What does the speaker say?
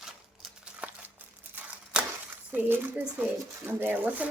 Same to same, ಅಂದರೆ ಹೊಸ.